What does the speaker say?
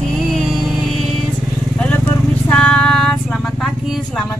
Halo pemirsa, selamat pagi, selamat